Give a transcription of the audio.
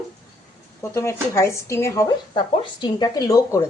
প্রথমে একটু হাই স্টিমে হবে, তারপর স্টিমটাকে লো করে।